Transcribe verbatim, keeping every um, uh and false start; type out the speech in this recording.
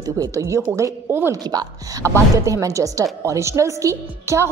हुए। तो ये हो गई ओवल की बात। अब बात करते हैं मैनचेस्टर ओरिजिनल्स की। क्या।